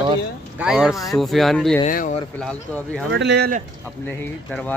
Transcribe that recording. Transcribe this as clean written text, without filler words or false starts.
और सूफियान भी हैं। और फिलहाल तो अभी हम अपने ही दरबार।